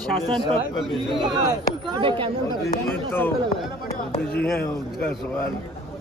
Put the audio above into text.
शासन पर मोदी जी तो मोदी जी हैं, उनका सवाल।